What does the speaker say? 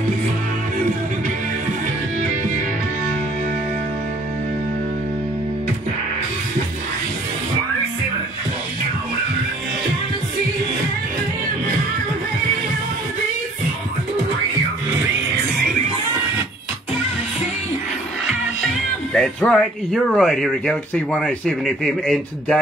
That's right, you're right here at Galaxy 107 FM, and today